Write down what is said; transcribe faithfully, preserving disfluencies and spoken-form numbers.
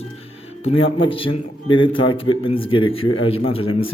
Bunu yapmak için beni takip etmeniz gerekiyor. Ercüment Hocam.